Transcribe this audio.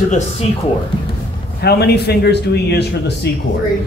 To the C chord. How many fingers do we use for the C chord?